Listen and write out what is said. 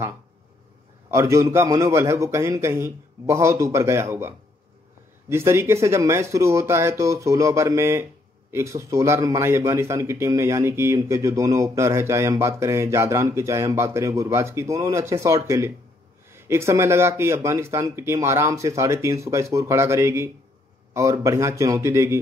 और जो उनका मनोबल है वो कहीं न कहीं बहुत ऊपर गया होगा। जिस तरीके से जब मैच शुरू होता है तो 16 ओवर में 116 रन बनाई अफगानिस्तान की टीम ने, यानी कि उनके जो दोनों ओपनर है, चाहे हम बात करें जादरान की, चाहे हम बात करें गुरबाज की, दोनों ने अच्छे शॉट खेले। एक समय लगा कि अफगानिस्तान की टीम आराम से 350 का स्कोर खड़ा करेगी और बढ़िया चुनौती देगी।